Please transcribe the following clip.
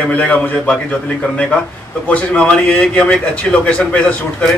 मिलेगा मुझे बाकी ज्योतिर्लिंग करने का। तो कोशिश में हमारी ये है कि हम एक अच्छी लोकेशन पे ऐसा शूट करें।